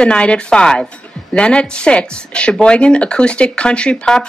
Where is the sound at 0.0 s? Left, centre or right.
Left.